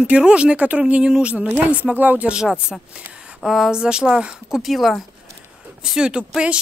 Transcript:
Пирожные, которые мне не нужны, но я не смогла удержаться. Зашла, купила всю эту печь.